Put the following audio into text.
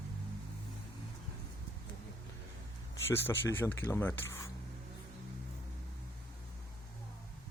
360 kilometrów.